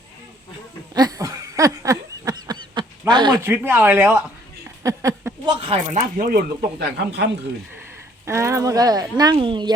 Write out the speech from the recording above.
นั่งหมดชีวิตไม่เอาอะไรแล้วอะ ว่าใครมานั่งเพี้ยวยนต์ตกใจค่ำคืน มันก็นั่ง